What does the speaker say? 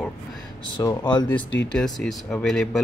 So all these details is available.